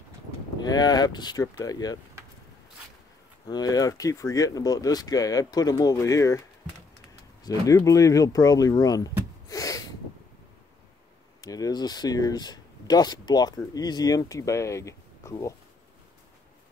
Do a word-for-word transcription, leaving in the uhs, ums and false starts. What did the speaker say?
Yeah, I have to strip that yet. Oh yeah, I keep forgetting about this guy. I put him over here, 'cause I do believe he'll probably run. It is a Sears dust blocker, easy empty bag. Cool.